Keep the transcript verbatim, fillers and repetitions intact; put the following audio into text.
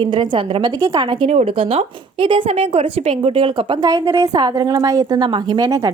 ഇന്ദ്രൻ ചന്ദ്രമതിക്ക് കണക്കിന് കൊടുക്കുന്നു. ഇതേ സമയം കുറച്ച് പെൺകുട്ടികൾക്കൊപ്പം കൈ നിറയെ സാധനങ്ങളുമായി എത്തുന്ന മഹിമേനെ കണ്ട്.